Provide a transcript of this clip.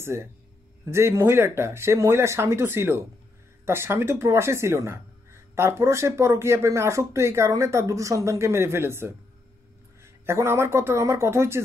যে মহিলাটা, সে মহিলার স্বামী তো ছিল, তার স্বামী তো প্রবাসে ছিল না, তারপরও সে পরকীয়া প্রেমে আসক্ত, এই কারণে তার দুটো সন্তানকে মেরে ফেলেছে। এখন আমার কথা হচ্ছে।